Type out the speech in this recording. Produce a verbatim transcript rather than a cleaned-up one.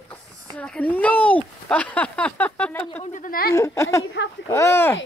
So like a, No! And then you're under the net, and you have to come Ah.